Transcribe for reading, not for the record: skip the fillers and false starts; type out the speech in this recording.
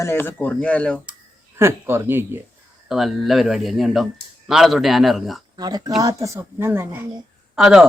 ലേശം കുറഞ്ഞു പോയല്ലോ. കുറഞ്ഞു നിൽക്കുക. അത് നല്ല പരിപാടിയാണ്. ഞാൻ ഉണ്ടോ, നാളെ തൊട്ട് ഞാൻ ഇറങ്ങാം. നടക്കാത്ത സ്വപ്നം തന്നെ. അതോ?